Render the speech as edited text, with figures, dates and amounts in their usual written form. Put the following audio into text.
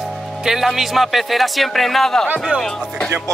Que en la misma pecera siempre nada. Hace tiempo.